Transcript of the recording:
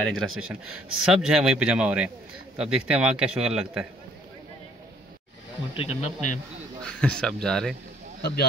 Station सब जो है वहीं पे जमा हो रहे हैं। तो अब देखते हैं वहाँ क्या शुगर लगता है। करना अपने सब जा रहे। अब जा।